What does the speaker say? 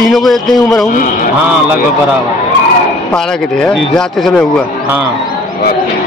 तीनों को इतनी उम्र होगी? हाँ, लगभग बराबर। 12 के थे, जाते समय हुआ। हाँ।